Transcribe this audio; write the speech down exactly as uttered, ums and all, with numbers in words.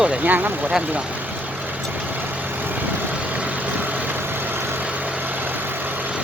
แต่ย่างน้ำหัวท่านพี่น้อง